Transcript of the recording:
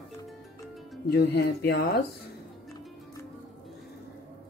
जो है प्याज।